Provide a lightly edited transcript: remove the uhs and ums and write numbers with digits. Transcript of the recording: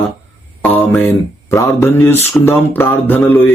ఆమేన్. ప్రార్థన చేసుకుందాం. ప్రార్థనలో.